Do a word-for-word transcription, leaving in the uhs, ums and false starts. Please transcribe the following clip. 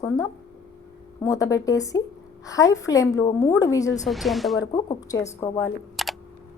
కుందాం. మూత పెట్టేసి హై ఫ్లేమ్లో మూడు విజిల్స్ వచ్చేంత వరకు కుక్ చేసుకోవాలి.